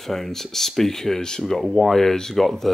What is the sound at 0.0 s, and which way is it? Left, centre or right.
Speech, centre.